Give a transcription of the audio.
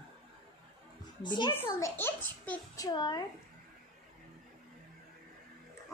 Bilis. Circle each picture.